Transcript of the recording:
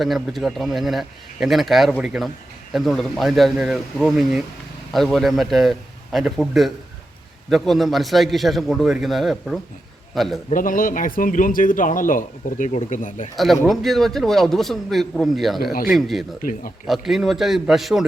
എങ്ങനെ പിടിച്ച് കെട്ടണം, എങ്ങനെ എങ്ങനെ കയറ് പിടിക്കണം എന്നുള്ളതും അതിന്റെ ഗ്രൂമിങ്, അതുപോലെ മറ്റേ അതിന്റെ ഫുഡ്, ഇതൊക്കെ ഒന്ന് മനസ്സിലാക്കിയ ശേഷം കൊണ്ടുപോയിരിക്കുന്നതാണ് എപ്പോഴും നല്ലത്. ഇവിടെ നമ്മൾ മാക്സിമം ഗ്രൂം ചെയ്തിട്ടാണല്ലോ പുറത്തേക്ക് കൊടുക്കുന്നത്, അല്ലേ? അല്ല, ഗ്രൂം ചെയ്ത് വെച്ചാൽ ദിവസം ഗ്രൂം ചെയ്യണം, ക്ലീൻ ചെയ്യുന്നത്. Clean, okay. ആ ക്ലീൻ വെച്ചാൽ ഈ ബ്രഷ് കൊണ്ട്.